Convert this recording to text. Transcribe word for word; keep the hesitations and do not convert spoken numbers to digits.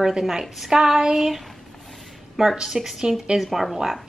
The night sky. March sixteenth is Marvel at